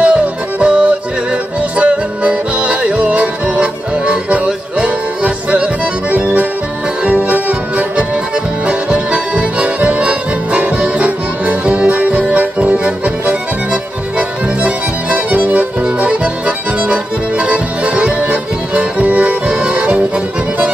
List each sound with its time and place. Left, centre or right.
0.0 s music: right